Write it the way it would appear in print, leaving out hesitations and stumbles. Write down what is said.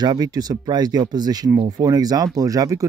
Xavi to surprise the opposition more. For an example, Xavi could